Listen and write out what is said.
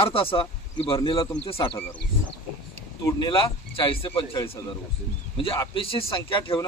अर्थ असा की भरणीला तुमचे 60,000 ऊस, तोडणीला 40 ते 45,000 ऊस. म्हणजे अपेक्षित संख्या ठेवणं.